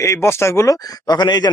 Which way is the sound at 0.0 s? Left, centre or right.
Left.